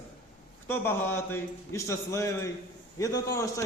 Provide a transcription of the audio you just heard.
Хто багатий і щасливий, і до того ще.